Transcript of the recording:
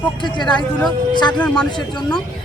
পক্ষে যে রায়গুলো সাধারণ মানুষের জন্য।